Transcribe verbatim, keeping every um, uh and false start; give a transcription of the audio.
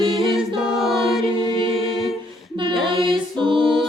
Дари для Иисуса.